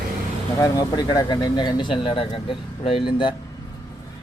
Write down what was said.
இந்த பாருங்க எப்படி கிடக்கண்டு, என்ன கண்டிஷனில் கிடக்கண்டு. இவ்வளோ இருந்தா.